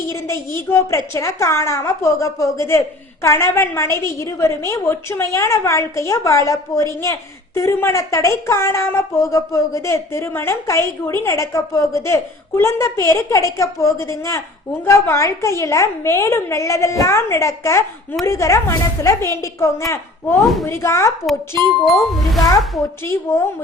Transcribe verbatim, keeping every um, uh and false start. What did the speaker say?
இருந்த ஈகோ பிரச்சனை காணாம போக போகுது. கணவன் மனைவி இருவருமே ஒற்றுமையான வாழ்க்கைய வாழ போறீங்க. திருமண தடை காணாம போக போகுது. திருமணம் கைகூடி நடக்க போகுது. குழந்தை பேரு கிடைக்க போகுதுங்க. உங்க வாழ்க்கையில மேலும் நல்லதெல்லாம் நடக்க முருகரை மனசுல வேண்டிக்கோங்க. ஓம் முருகா போற்றி, ஓம் முருகா போற்றி, ஓம்.